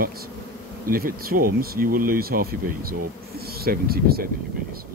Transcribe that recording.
And if it swarms, you will lose half your bees, or 70% of your bees.